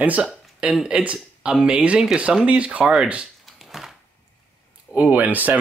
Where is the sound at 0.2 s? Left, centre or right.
Centre.